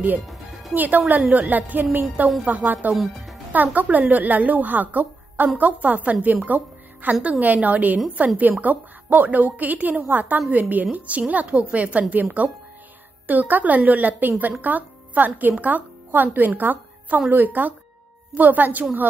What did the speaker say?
Điện. Nhị tông lần lượt là Thiên Minh Tông và Hoa Tông, Tam cốc lần lượt là Lưu Hà Cốc, Âm Cốc và Phần Viêm Cốc. Hắn từng nghe nói đến Phần Viêm Cốc, bộ đấu kỹ Thiên Hỏa Tam Huyền Biến chính là thuộc về Phần Viêm Cốc. Tứ các lần lượt là Tình Vẫn Các, Vạn Kiếm Các, Hoàn Tuyền Các, Phong Lôi Các. Vừa vặn trùng hợp.